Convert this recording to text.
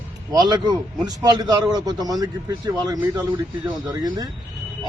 వాళ్లకు మున్సిపాలిటీ ద్వారా కూడా కొంతమందికి ఇప్పించి వాళ్ళకి మీటర్లు కూడా ఇప్పించడం జరిగింది.